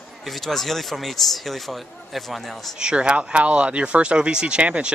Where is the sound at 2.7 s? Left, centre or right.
Centre.